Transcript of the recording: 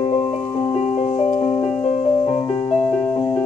(no speech)